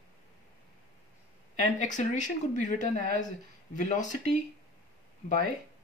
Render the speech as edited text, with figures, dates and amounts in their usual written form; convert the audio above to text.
And acceleration could be written as velocity by